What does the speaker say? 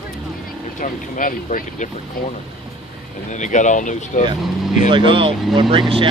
Every time he come out, he'd break a different corner. And then he got all new stuff. Yeah. He's like, oh, when I break a